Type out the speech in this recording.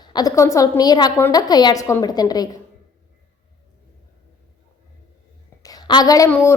ಅದಕ್ಕೊಂದು ಸ್ವಲ್ಪ ನೀರು ಹಾಕೊಂಡು ಕೈ ಆಡ್ಸ್ಕೊಂಡ್ಬಿಡ್ತೇನೆ ರೀ. ಈಗ ಆಗಲೇ 3.